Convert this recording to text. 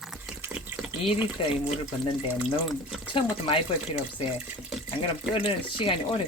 2리터의 물을 붓는데 너무 처음부터 많이 부을 필요 없어요. 안 그러면 끓는 시간이 오래.